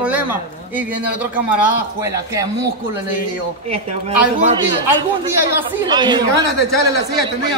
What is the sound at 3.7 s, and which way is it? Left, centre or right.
Speech, centre.